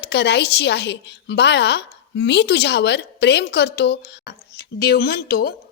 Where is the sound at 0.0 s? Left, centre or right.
Left.